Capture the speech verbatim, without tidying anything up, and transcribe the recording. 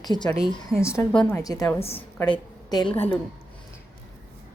खिचडी instant बनवायची त्यावेळेस कढईत तेल घालून.